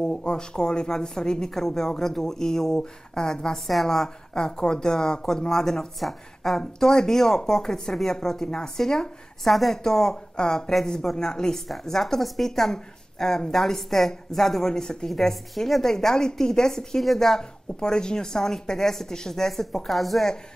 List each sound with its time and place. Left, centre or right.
0.0 s a woman's voice: centre
3.5 s a woman's voice: centre
4.3 s a woman's voice: centre